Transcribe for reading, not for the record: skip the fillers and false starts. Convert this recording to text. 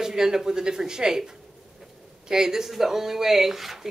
You'd end up with a different shape. Okay, this is the only way to